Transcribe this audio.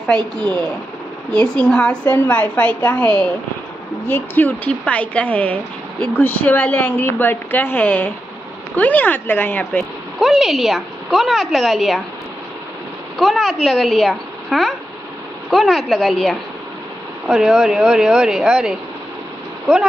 Wifi की है, ये सिंहासन वाईफाई का है, ये क्यूटी पाई का है, ये गुस्से वाले एंग्री बर्ड का है। कोई नहीं हाथ लगा यहाँ पे। कौन ले लिया? कौन हाथ लगा लिया? कौन हाथ लगा लिया? हाँ, कौन हाथ लगा लिया? अरे अरे अरे अरे अरे, कौन?